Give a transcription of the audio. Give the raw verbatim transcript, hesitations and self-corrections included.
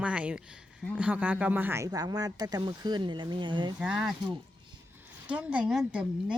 มาให้ เฮาก็ก็มาให้ฝากมาตั้งแต่เมื่อคืนนี่แหละแม่ใหญ่เอ้ย สาธุ จนได้เงินเต็มใน